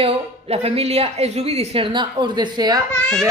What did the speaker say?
La familia Ezubi Serna os desea.